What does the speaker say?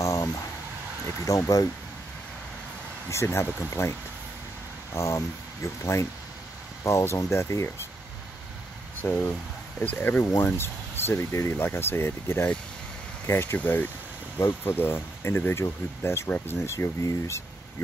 If you don't vote, you shouldn't have a complaint. Your complaint falls on deaf ears. So it's everyone's civic duty, like I said, to get out, cast your vote, vote for the individual who best represents your views,